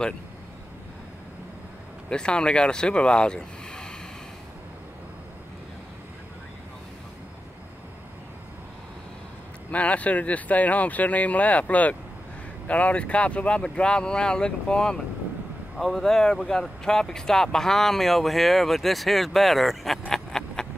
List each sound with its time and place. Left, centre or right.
2.0 s speech: centre
9.7 s speech: centre
20.1 s a sound: centre